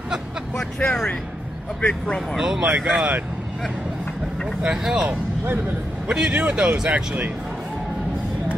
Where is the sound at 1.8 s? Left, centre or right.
Left.